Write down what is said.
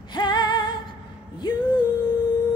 Have you?